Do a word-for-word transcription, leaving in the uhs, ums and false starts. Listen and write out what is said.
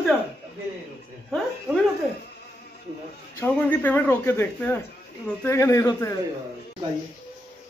हैं? कभी रोते? शाम को इनकी पेमेंट रोक के देखते हैं, रोते हैं कि नहीं रोते हैं।